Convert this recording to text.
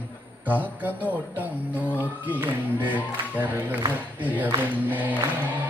കാക്കനോട്ടം നോക്കി എന്റെ കരൾ തട്ടിയ പെണ്ണേ.